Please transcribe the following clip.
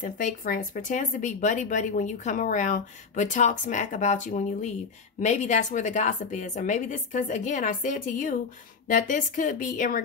And fake friends. Pretends to be buddy-buddy when you come around, but talk smack about you when you leave. Maybe that's where the gossip is. Or maybe this, because again, I said to you that this could be in